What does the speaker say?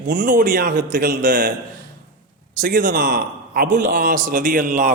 முன்னோடியாக திகழ்ந்த சையதுனா அபுல் ஆஸ் ரலியல்லாஹு.